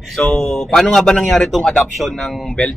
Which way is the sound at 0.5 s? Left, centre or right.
Centre.